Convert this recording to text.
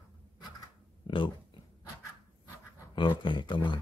No. Ok, cảm ơn.